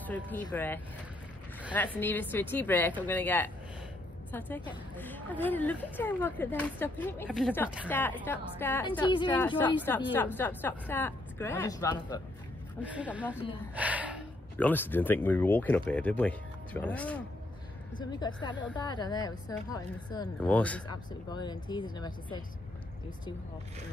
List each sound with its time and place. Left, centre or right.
0.0 s speech: centre
12.8 s speech: centre
14.6 s speech: centre
17.9 s speech: centre
21.3 s speech: centre